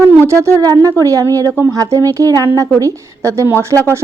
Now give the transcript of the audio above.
মোচা থোর রান্না করি আমি এরকম হাতে মেখেই রান্না করি, তাতে মশলা কষা।